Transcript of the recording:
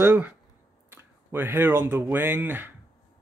So we're here on the wing.